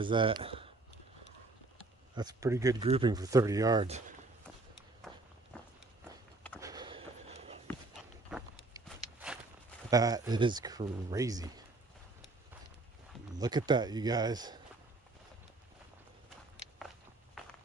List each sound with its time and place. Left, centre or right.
0.0 s speech: centre
2.1 s speech: centre
5.0 s walk: centre
6.6 s a sound: centre
8.3 s walk: centre
9.8 s speech: centre
13.4 s speech: centre